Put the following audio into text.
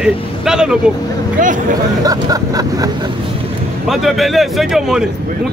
Tala loboko. Bato ebele soki omoni.